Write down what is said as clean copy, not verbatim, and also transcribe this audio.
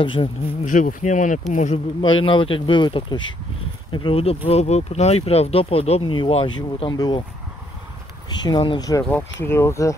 Także grzybów nie ma, może nawet jak były, to ktoś najprawdopodobniej łaził, bo tam było ścinane drzewo przy drodze.